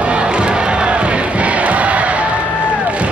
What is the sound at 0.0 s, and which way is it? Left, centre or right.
Crowd, right.